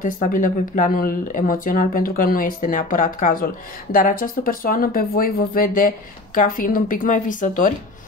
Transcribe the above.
Stabilă pe planul emoțional, pentru că nu este neapărat cazul. Dar această persoană pe voi vă vede ca fiind un pic mai visători.